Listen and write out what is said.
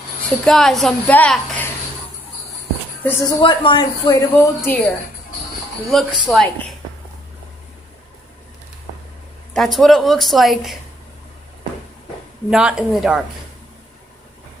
So guys, I'm back. This is what my inflatable deer looks like. That's what it looks like, not in the dark.